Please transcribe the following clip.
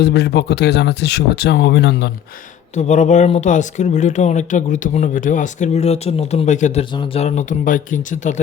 বিডির পক্ষ থেকে জানাচ্ছি শুভেচ্ছা এবং অভিনন্দন। তো বরাবরের মতো আজকের ভিডিওটা অনেকটা গুরুত্বপূর্ণ ভিডিও। আজকের ভিডিও হচ্ছে নতুন বাইকারদের জন্য, যারা নতুন বাইক কিনছেন তাদের।